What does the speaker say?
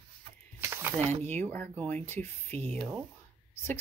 Then you are going to feel